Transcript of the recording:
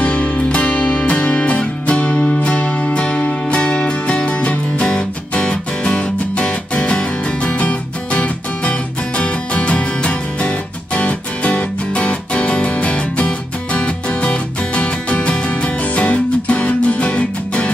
Sometimes late when.